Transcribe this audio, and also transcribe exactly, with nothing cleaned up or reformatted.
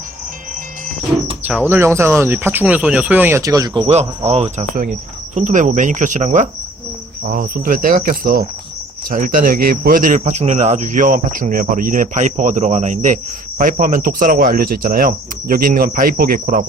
자, 오늘 영상은 이 파충류 소녀 소영이가 찍어줄 거고요. 아우, 자, 소영이 손톱에 뭐 매니큐어 칠한 거야? 아우, 손톱에 때가 꼈어. 자, 일단 여기 보여드릴 파충류는 아주 위험한 파충류예요. 바로 이름에 바이퍼가 들어간 아이인데, 바이퍼 하면 독사라고 알려져 있잖아요. 여기 있는 건 viper gecko라고.